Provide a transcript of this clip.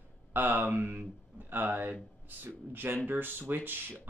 Gender switch.